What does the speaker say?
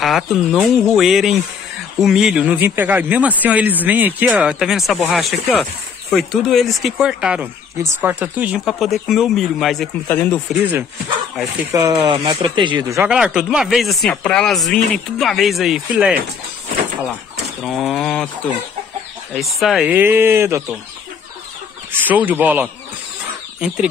Rato não roerem o milho, não vim pegar. Mesmo assim, ó, eles vêm aqui, ó, tá vendo essa borracha aqui, ó? Foi tudo eles que cortaram. Eles cortam tudinho pra poder comer o milho, mas aí como tá dentro do freezer, aí fica mais protegido. Joga lá, Arthur, de uma vez assim, ó, pra elas virem tudo de uma vez aí, filé. Olha lá, pronto. É isso aí, doutor. Show de bola, ó. Entre